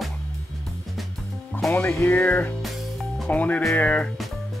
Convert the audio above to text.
Corner here, corner there.